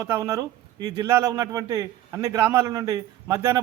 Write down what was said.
ఉన్నారు. ఈ జిల్లాలో ఉన్నటువంటి అన్ని గ్రామాల నుండి మధ్యాహ్న.